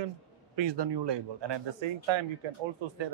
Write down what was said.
Prints the new label. And at the same time, you can also set